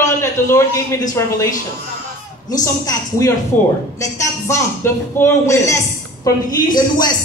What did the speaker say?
On that the Lord gave me this revelation. Nous sommes quatre. We are four. Les quatre vents. The four winds. De l'Est, From the east, de l'Ouest.